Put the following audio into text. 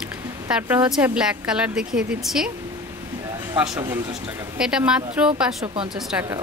তারপর হচ্ছে black colour দেখিয়ে দিচ্ছি, 550 টাকা। এটা মাত্র 550 টাকা।